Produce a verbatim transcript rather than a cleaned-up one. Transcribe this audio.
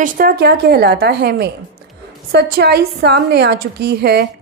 रिश्ता क्या कहलाता है में सच्चाई सामने आ चुकी है।